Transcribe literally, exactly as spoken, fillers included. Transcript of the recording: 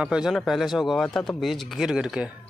यहाँ पे जो ना पहले से उगा हुआ था तो बीज गिर गिर के।